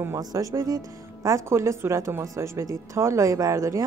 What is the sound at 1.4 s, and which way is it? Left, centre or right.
Speech, right.